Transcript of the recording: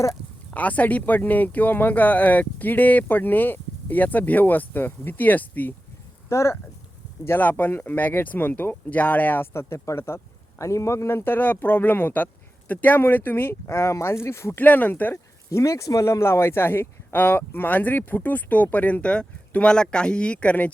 आसाडी पडणे किंवा मग किडे पडणे याचं भेव असतं, भीती असती. तर ज्याला आपण मॅगेट्स म्हणतो, ज्या आळ्या असतात त्या पडतात आणि मग नंतर प्रॉब्लेम होतात. तर त्यामुळे तुम्ही मांजरी फुटल्यानंतर हिमेक्स मलम लावायचं आहे. मांजरी फुटूस तोपर्यंत तुम्हाला काहीही करण्याची.